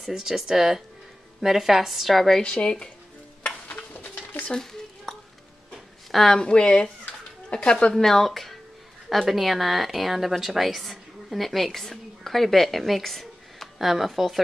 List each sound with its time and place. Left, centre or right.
0.0 s speech: centre
2.4 s speech: centre
3.6 s a sound: left
4.5 s a sound: centre
6.1 s speech: centre
6.4 s speech: centre
7.9 s a woman's voice: centre